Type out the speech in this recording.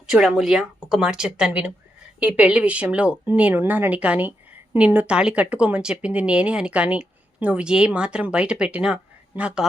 చూడమూల్య, ఒక మాట చెప్తాను విను. ఈ పెళ్లి విషయంలో నేనున్నానని కానీ, నిన్ను తాళి కట్టుకోమని చెప్పింది నేనే అని కానీ నువ్వు ఏ మాత్రం బయట పెట్టినా నాకు.